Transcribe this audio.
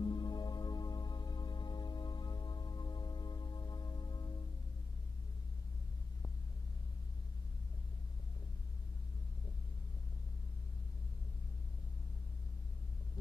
(no speech)